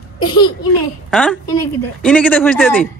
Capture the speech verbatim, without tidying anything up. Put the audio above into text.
इने। हां, इने किते इने किते खुश थे थी?